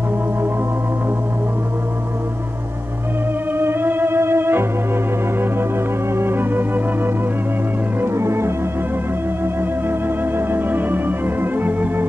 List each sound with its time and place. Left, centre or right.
3.5 s music: right
6.1 s music: right
8.0 s music: right